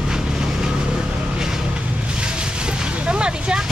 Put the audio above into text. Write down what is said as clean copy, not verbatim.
阿嬷伫遮。